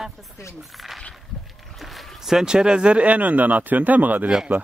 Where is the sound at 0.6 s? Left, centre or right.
Centre; by 4.3 s right.